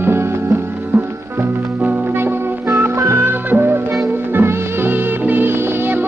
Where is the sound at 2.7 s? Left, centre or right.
Right.